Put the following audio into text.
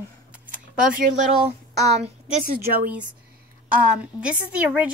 But if you're little, this is Joey's. This is the original.